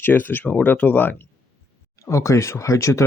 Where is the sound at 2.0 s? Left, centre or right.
Left.